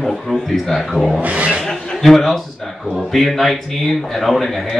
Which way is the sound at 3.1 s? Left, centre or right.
Centre.